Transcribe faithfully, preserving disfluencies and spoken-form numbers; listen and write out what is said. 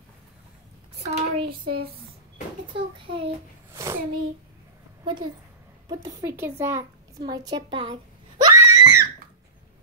Sorry, sis. It's okay, Jimmy. What is, what the freak is that? It's my chip bag. Ah!